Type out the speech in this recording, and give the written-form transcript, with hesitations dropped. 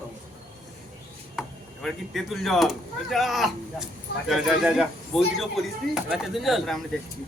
এবার কি তেঁতুল জল? যা যা যা যা যা। বৌদিরও পরিস। এবার তেঁতুল জল। আমরা দেখছি।